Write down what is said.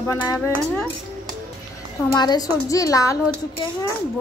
बना रहे हैं। तो हमारे सब्जी लाल हो चुके हैं।